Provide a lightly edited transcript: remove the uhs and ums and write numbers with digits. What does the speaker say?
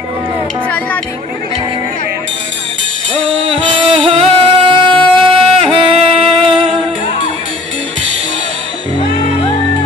चल ना।